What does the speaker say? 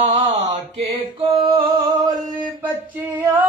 के कोल बच्चियां।